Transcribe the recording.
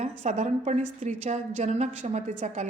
साधारणपणे स्त्रीच्या जननक्षमतेचा कालावधी.